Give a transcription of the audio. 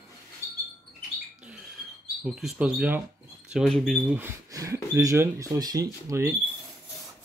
Donc tout se passe bien. C'est vrai, j'ai oublié de vous. Les jeunes, ils sont ici, vous voyez.